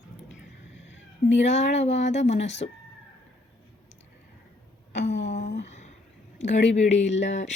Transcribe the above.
ನಿರಾಳವಾದ ಮನಸ್ಸು, ಗಡಿಬಿಡಿ ಇಲ್ಲ.